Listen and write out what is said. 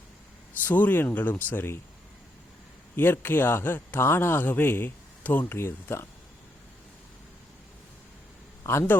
சூரியன்களும் சரி, இயற்கையாக தானாகவே தோன்றியதுதான். அந்த